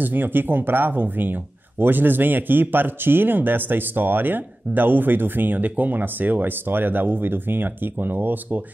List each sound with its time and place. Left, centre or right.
0.0 s speech: right